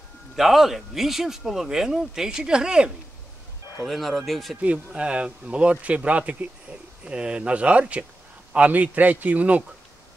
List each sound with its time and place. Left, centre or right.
0.4 s speech: centre
3.8 s speech: centre
4.9 s speech: centre